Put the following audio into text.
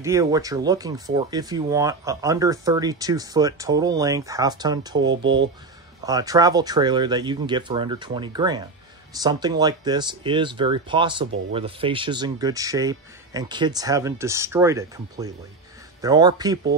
Idea what you're looking for if you want a under 32 foot total length, half ton towable travel trailer that you can get for under 20 grand. Something like this is very possible where the fascia's in good shape and kids haven't destroyed it completely. There are people